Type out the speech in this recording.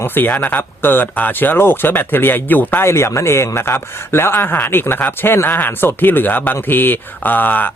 เสียนะครับ เกิดเชื้อโรคเชื้อแบคทีเรียอยู่ใต้เหลี่ยมนั่นเองนะครับ แล้วอาหารอีกนะครับ เช่นอาหารสดที่เหลือบางที